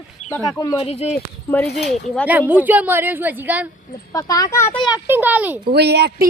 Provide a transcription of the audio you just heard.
મારા કાકો મરી જોઈએ, મરી જોઈએ એવા. એટલે હું ચો મર્યો છું હજી કાન? કાકા, આ તો એક્ટિંગ આલી. ઓય, એક્ટિંગ.